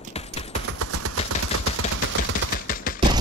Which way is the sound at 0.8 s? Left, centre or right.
Right.